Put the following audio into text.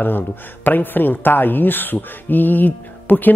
Para enfrentar isso e porque